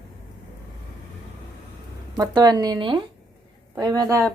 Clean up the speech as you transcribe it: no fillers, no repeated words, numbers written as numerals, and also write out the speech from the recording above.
మొత్తం అన్నీని పొయ్యి మీద.